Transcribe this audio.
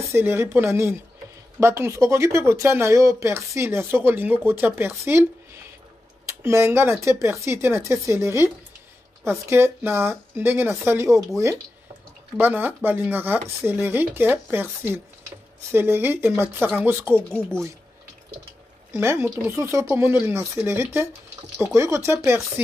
Céleri mpona nini? Bato okoki mpe kotia na yo persil, ya soki olingi okotia persil, mais nga natie persil te, natie céleri parce que na ndenge nasali oyo boye, bana balingaka céleri ke persil. Céleri ematisaka yango sikoyo goût boye. Mais moto mosusu oyo mpo omoni olinga céleri te, okoki kotia persil.